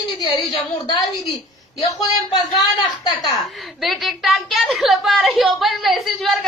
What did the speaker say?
دي اریجه مور دا وی دي، یو خو دې په ځان اخته کا. د ټیک ټاکیانو لپاره یو بل میسج ورکړه.